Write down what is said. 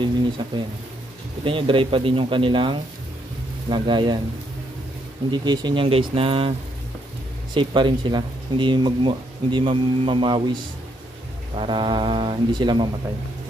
Linisan ko yan. Kita nyo, dry pa din yung kanilang lagayan. Indication yan guys na safe pa rin sila. Hindi mamawis para hindi sila mamatay.